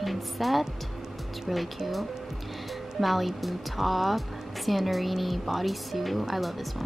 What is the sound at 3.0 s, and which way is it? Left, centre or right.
A woman's voice, centre.